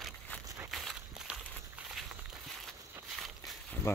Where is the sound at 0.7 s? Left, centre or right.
Centre.